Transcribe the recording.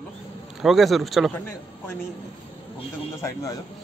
हो गया शुरू, चलो। कोई नहीं, घूमते घूमते साइड में आ जाओ।